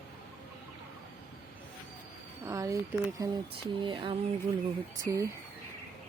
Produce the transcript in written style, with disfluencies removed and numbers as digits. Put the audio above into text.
আর এই তো এখানে হচ্ছে আমগুলো হচ্ছে।